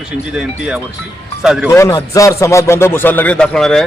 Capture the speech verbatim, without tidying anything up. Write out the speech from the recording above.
ऋषींची जयंती यावर्षी साजरी होणार. दोन हजार समाज बांधव भुसावळ नगरीत दाखवणार आहे.